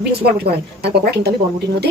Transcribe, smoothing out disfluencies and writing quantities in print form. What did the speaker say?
Beans বরবটি কড়াই, তার পকোড়া, কিন্তু আমি বরবটির মধ্যে।